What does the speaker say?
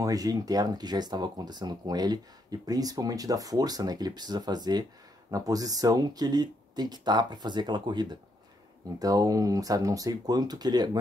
Hemorragia interna que já estava acontecendo com ele e principalmente da força, né, que ele precisa fazer na posição que ele tem que estar para fazer aquela corrida. Então, sabe, não sei quanto que ele